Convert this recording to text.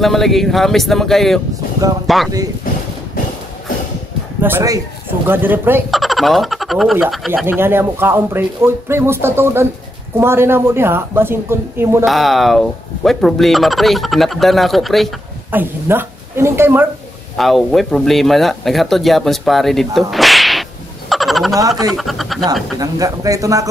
Naman lagi, hamis naman kayo. Suga man diri. Nasa Pare. Suga dire, pre. Mao? Oh, ya ni nga mo kaon, pre. Oy, pre, musta to dan kumare na mo diha, basin kun imo na. Aw, way problema, pre. Hinatda na ako, pre. Ay na. Ining kay Mark. Aw, way problema na. Naghatod gyapon si pare didto. Pero nga kay na pinangga kay ito na ako.